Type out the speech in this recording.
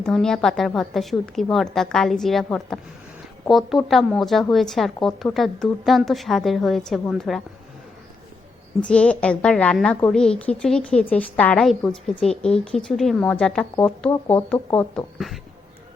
ধনিয়া পাতার ভর্তা, শুটকি ভর্তা, কালিজিরা ভর্তা, কতটা মজা হয়েছে আর কতটা দুর্দান্ত স্বাদের হয়েছে বন্ধুরা। যে একবার রান্না করে এই খিচুড়ি খেয়েছে তারাই বুঝবে যে এই খিচুড়ির মজাটা কত কত কত।